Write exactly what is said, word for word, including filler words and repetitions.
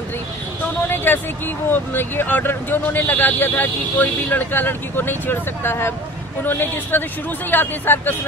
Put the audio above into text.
तो उन्होंने जैसे कि वो ये ऑर्डर जो उन्होंने लगा दिया था कि कोई भी लड़का लड़की को नहीं छेड़ सकता है, उन्होंने जिस तरह से शुरू से ही आते साथ।